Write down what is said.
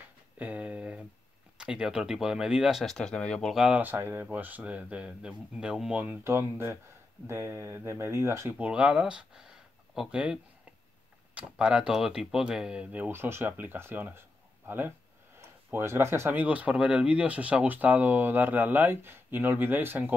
Y de otro tipo de medidas. Este es de medio pulgada, las hay de un montón de medidas y pulgadas, ¿ok? Para todo tipo de usos y aplicaciones, ¿vale? Pues gracias amigos por ver el vídeo, si os ha gustado darle al like y no olvidéis en